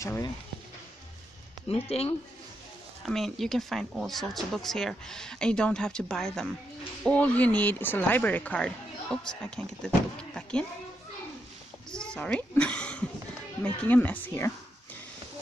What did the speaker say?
Show you. Knitting. I mean, you can find all sorts of books here, and you don't have to buy them. All you need is a library card. Oops, I can't get the book back in. Sorry. Making a mess here.